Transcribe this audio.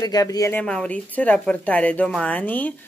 Per Gabriele e Maurizio da portare domani.